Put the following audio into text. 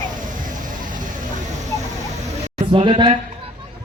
स्वागत आहे.